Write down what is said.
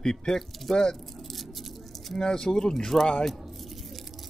Be picked, but you know, it's a little dry.